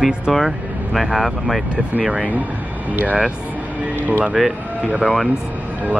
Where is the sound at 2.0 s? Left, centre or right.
Right.